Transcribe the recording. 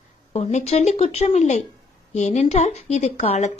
உன்னை சொல்லி குற்றமில்லை. ஏனென்றால் இது காலத்தால்.